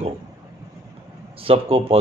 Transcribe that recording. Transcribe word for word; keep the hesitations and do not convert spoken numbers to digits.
सबको।